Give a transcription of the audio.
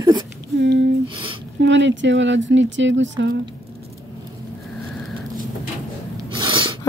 वो नीचे वाला नीचे गुस्सा।